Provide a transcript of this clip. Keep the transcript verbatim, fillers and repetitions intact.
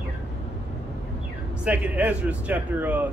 Second Ezra chapter uh,